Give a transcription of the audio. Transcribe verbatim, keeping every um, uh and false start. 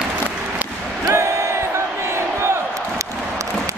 대한민국!